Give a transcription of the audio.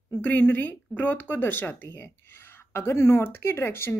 Greenery growth को दर्शाती है। अगर नॉर्थ की डायरेक्शन।